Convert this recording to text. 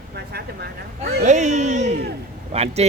มาช้าแต่มานะ เฮ้ย หวานเจี๊ยบ